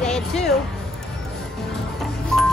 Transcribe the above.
They had two.